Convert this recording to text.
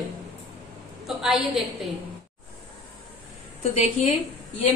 तो आइए देखते हैं। तो देखिए, ये।